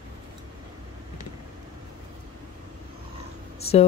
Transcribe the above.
So.